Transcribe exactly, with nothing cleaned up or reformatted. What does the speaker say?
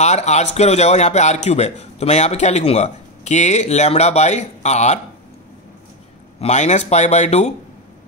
Are are square हो जाएगा, यहाँ पे are cube है, तो मैं यहाँ पे क्या लिखूंगा, K lambda by R minus pi by two.